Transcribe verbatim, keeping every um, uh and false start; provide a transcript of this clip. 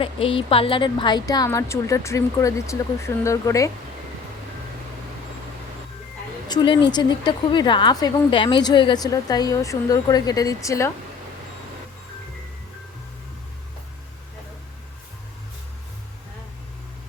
এই পার্লারের ভাইটা আমার চুলটা ট্রিম করে দিচ্ছিল খুব সুন্দর করে। চুলের নিচের দিকটা খুবই রাফ এবং ড্যামেজ হয়ে গেছিলো, তাই ও সুন্দর করে কেটে দিচ্ছিল।